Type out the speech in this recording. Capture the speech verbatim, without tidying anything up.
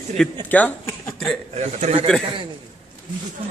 क्या? पित्रे।